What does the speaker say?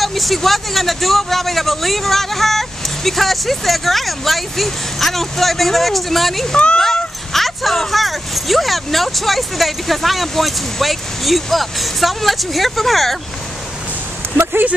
Me she wasn't going to do it, but I made a believer out of her because she said, girl, I am lazy. I don't feel like making no extra money. But I told her, you have no choice today because I am going to wake you up. So I'm going to let you hear from her. Makisha.